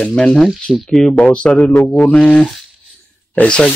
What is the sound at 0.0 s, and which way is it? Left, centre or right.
Speech, centre.